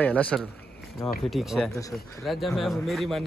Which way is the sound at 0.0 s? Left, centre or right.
Centre.